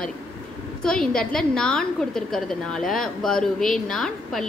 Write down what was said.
So இந்த இடத்துல நான் கொடுத்துருக்கிறதுனால வருவேன், நான்.